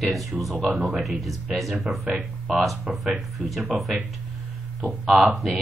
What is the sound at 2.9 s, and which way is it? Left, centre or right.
Speech, centre.